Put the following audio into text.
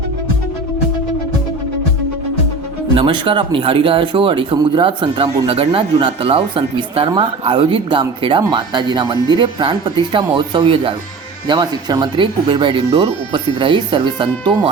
નમસ્કાર, આપ નિહાળી રહ્યા છો અડીખમ ગુજરાત. સંતરામપુર નગરના જૂના તલાવ સંત વિસ્તારમાં આયોજિત ગામખેડા માતાજીના મંદિરે પ્રાણ પ્રતિષ્ઠા મહોત્સવ યોજાયો, જેમાં શિક્ષણ મંત્રી કુબેરભાઈ ડિંડોર ઉપસ્થિત રહી સર્વે સંતો.